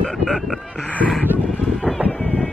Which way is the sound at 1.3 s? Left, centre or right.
Right.